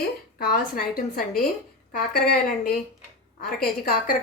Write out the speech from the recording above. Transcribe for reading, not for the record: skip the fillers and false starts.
కావాల్సిన ఐటమ్స్ అండి. కాకరకాయలండి, అర కేజీ.